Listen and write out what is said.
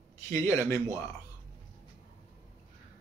Qui est liée à la mémoire.